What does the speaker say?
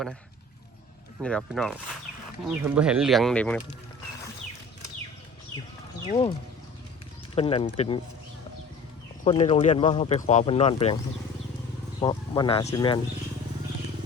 นะ นี่แหละพี่น้อง บ่เห็นเหลืองเลยมึงเนี่ย โอ้ เพิ่นนั่นเป็น คนในโรงเรียนบ่เฮาไปขอเพิ่นนอนไปหยัง บ่น่าสิแม่น